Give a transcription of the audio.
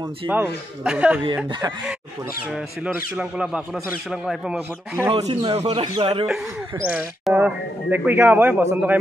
Bau. Silo ríksulangkula, bakuna so ríksulangkula, aipé mépodung. Ngosin mépodak baru. Lékko ikang boi, Bosonto kai.